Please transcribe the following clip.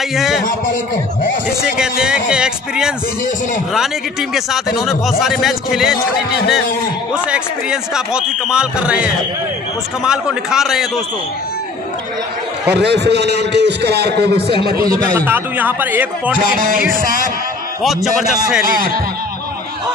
है, इसे कहते हैं कि एक्सपीरियंस। रानी की टीम के साथ इन्होंने बहुत सारे मैच खेले हैं। छठी टीम ने उस एक्सपीरियंस का बहुत ही कमाल कर रहे हैं, उस कमाल को निखार रहे हैं दोस्तों। और रेफरी ने उनके उस करार को भी सहमति जताई। मैं बता दूं यहाँ पर 1 पॉइंट की लीड बहुत जबरदस्त है लीड।